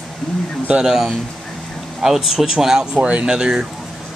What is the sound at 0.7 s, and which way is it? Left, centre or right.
Speech, centre.